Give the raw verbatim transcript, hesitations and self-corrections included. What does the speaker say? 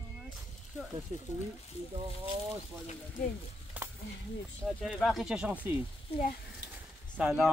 کسی خوبی؟ باقی چه شانسی؟ نه. سلام.